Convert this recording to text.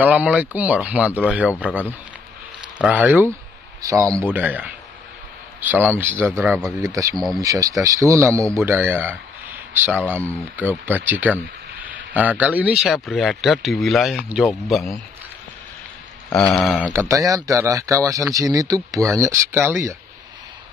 Assalamualaikum warahmatullahi wabarakatuh. Rahayu, salam budaya. Salam sejahtera bagi kita semua. Om Swastiastu, Namo Buddhaya. Salam kebajikan. Nah, kali ini saya berada di wilayah Jombang. Katanya daerah kawasan sini tuh banyak sekali ya.